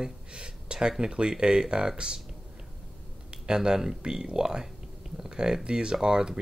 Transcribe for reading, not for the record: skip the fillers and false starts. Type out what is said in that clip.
technically AX, and then BY. Okay, these are the